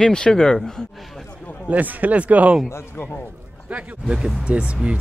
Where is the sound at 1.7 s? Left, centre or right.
Right.